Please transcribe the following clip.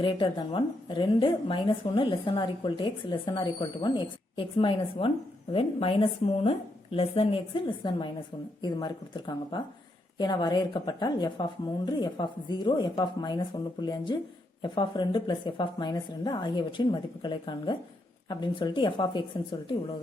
Greater than 1, ரெண்டு minus 1 less than or equal to x less than or equal to 1, x x minus 1 when minus 3 less than x less than minus 1, இது மாதிரி கொடுத்துருக்காங்கப்பா. என வரையறுக்கப்பட்டால் F of 3, f of 0, f of -1.5, f of 2 plus f of -2 ஆகியவற்றின் மதிப்புகளை காண்க அப்படின்னு சொல்லிட்டு F of எக்ஸ்ன்னு சொல்லிட்டு இவ்வளோ.